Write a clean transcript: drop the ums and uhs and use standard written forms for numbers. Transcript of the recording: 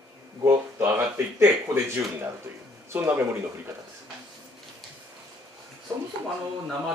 5と上がっていって、ここで10になるという、そんなメモリの振り方です。そもそも生。